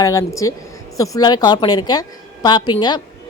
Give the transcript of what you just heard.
அழகாக இருந்துச்சு. ஸோ ஃபுல்லாகவே கவர் பண்ணியிருக்கேன், பார்ப்பீங்க.